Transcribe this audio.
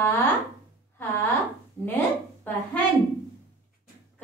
ह न पहन।